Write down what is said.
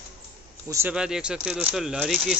उससे बाद देख सकते हो दोस्तों लरी की।